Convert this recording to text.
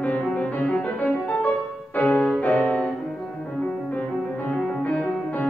(no speech)